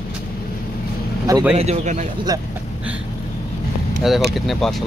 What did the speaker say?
दो भाई। ये देखो कितने पार्सल।